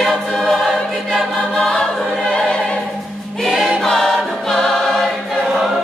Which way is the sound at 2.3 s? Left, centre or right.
Centre.